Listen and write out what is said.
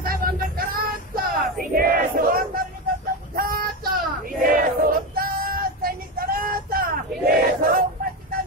साहेब आंबेडकरांचा, गौतम बुद्धाचा, सैनिक दलाचा.